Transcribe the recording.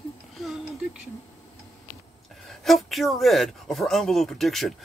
Addiction. Help cure Red of her envelope addiction.